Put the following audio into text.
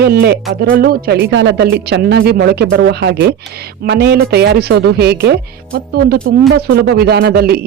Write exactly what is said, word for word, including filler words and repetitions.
ಮನೆಯಲ್ಲೇ, ಅದರಲ್ಲೂ ಚಳಿಗಾಲದಲ್ಲಿ ಚೆನ್ನಾಗಿ ಮೊಳಕೆ ಬರುವ ಹಾಗೆ ಮನೆಯಲ್ಲೇ ತಯಾರಿಸೋದು ಹೇಗೆ ಮತ್ತು ಒಂದು ತುಂಬ ಸುಲಭ ವಿಧಾನದಲ್ಲಿ.